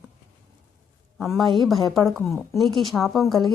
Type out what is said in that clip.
అమ్మాయి, భయపడకుమ్ము. నీకు ఈ శాపం కలిగి.